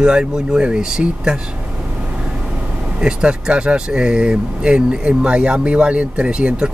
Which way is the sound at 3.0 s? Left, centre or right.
Right.